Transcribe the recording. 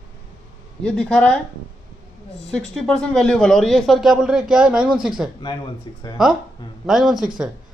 ये दिखा रहा है 60% वैल्यूएबल। और ये सर क्या बोल रहे हैं, क्या है? 916 है। 916 है। हाँ, 916 है।